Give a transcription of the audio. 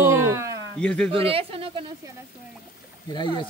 Y ese Por eso no conocí a la suegra. Mira, y